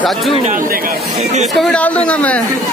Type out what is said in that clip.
राजू इसको भी डाल दूंगा मैं।